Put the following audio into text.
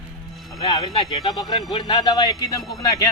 હવે આવી રીતના જેટા બકરાને ગોળ ના દવા એકદમ કોકના ઘેર.